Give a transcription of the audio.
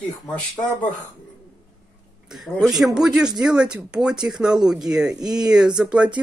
Масштабах и прочее, В общем, прочее. Будешь делать по технологии и заплатил.